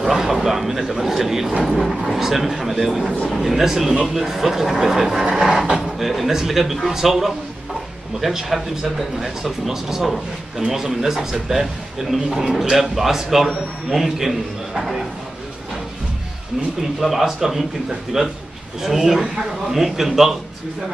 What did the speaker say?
رحب بعمنا كمال خليل وحسام الحملاوي، الناس اللي نضلت في فترة الجفاف، الناس اللي كانت بتقول ثورة وما كانش حد مصدق ان هيحصل في مصر ثورة، كان معظم الناس مصدقه ان ممكن انقلاب عسكر، ممكن انقلاب عسكر، ممكن ترتيبات قصور، ممكن ضغط.